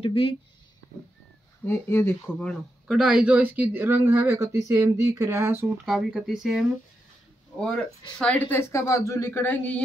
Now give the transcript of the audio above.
भी। ये देखो बाहणो, कढ़ाई जो इसकी रंग है वे कति सेम दिख रहा है, सूट का भी कति सेम। और साइड ते इसका बाजू लिकड़ेंगी।